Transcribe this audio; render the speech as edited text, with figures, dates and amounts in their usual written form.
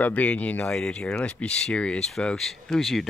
About being united here. Let's be serious, folks. Who's united?